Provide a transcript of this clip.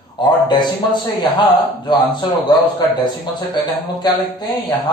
और डेसिमल से यहां जो आंसर होगा उसका डेसिमल से पहले हम लोग क्या लिखते हैं, यहां।